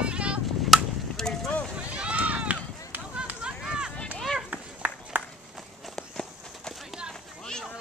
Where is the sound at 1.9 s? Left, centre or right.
Right.